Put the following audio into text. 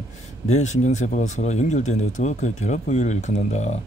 뇌신경세포가 서로 연결된 네트워크의 결합 부위를 일컫는다.